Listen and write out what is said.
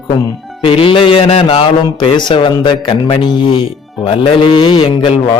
பிள்ளையென நாளும் பேச வந்த கண்மணியே, வள்ளலே எங்கள்.